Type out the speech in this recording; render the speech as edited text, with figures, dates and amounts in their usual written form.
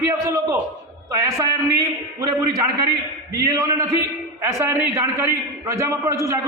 આપશે લોકો. તો એસઆઈઆરની પૂરેપૂરી જાણકારી બીએલઓને નથી, એસઆઈઆરની જાણકારી પ્રજામાં પણ હજુ જાગૃત.